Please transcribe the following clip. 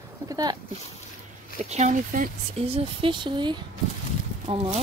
Look at that. The county fence is officially almost.